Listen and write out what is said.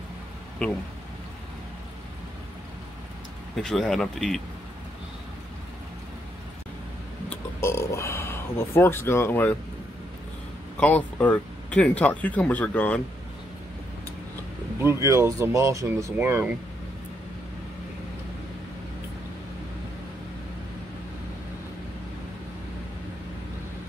Boom. Make sure they had enough to eat. Oh, my fork's gone. My cauliflower, or can't talk, cucumbers are gone. Bluegill's demolishing this worm.